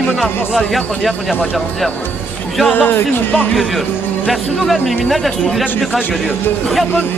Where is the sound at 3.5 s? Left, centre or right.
Centre.